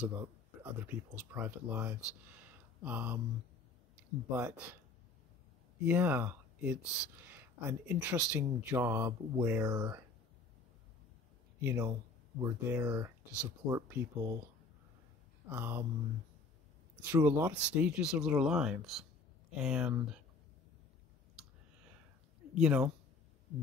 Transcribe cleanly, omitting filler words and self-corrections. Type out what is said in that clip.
About other people's private lives. But yeah, it's an interesting job where, you know, we're there to support people through a lot of stages of their lives. And, you know,